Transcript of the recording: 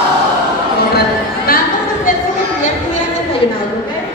Vamos a hacer como si ya estuvieran desayunados, ¿ok?